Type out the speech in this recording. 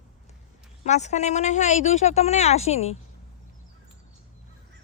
মাঝখানে মনে হয় এই 2 সপ্তাহ মনে হয় আসিনি।